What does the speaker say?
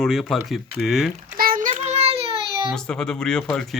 Oraya park etti. Ben de bunu alıyorum. Mustafa da buraya park